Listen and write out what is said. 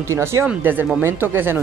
Continuación, desde el momento que se anunció.